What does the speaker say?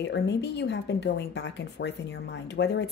Or maybe you have been going back and forth in your mind, whether it's